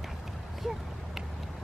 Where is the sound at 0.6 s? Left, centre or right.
Centre.